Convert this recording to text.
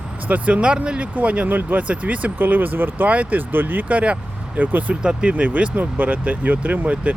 Стаціонарне лікування 0,28, коли ви звертаєтесь до лікаря, консультативний висновок берете і отримуєте.